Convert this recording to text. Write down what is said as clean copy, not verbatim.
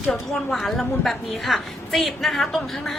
เขียวโทนหวานละมุนแบบนี้ค่ะ จีบนะคะ ตรงข้างหน้า